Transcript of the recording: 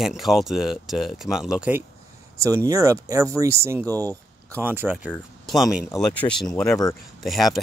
Can't call to come out and locate. So in Europe, every single contractor, plumbing, electrician, whatever, they have to